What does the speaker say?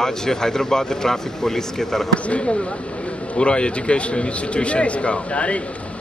आज Hyderabad traffic police के तरफ से पूरा एजुकेशनल इंस्टीट्यूशंस का।